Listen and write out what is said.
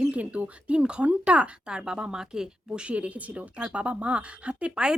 কিন্তু 3 ঘন্টা তার বাবা মাকে বসিয়ে রেখেছিল। তার বাবা মা হাতে পায়ে।